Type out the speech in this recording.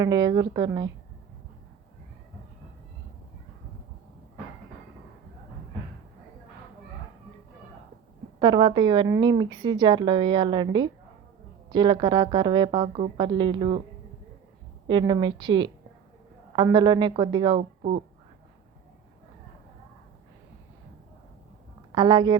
ఎగురుతున్నాయి. తర్వాత ఇవన్నీ మిక్సీ జార్లో వేయాలండి. జీలకర్ర, కరివేపాకు, పల్లీలు, ఎండుమిర్చి, అందులోనే కొద్దిగా ఉప్పు, అలాగే.